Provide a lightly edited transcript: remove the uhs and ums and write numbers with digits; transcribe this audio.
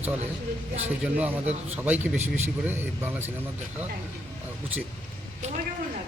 চলে, সেই জন্য আমাদের সবাইকে বেশি বেশি করে এই বাংলা সিনেমা দেখা উচিত।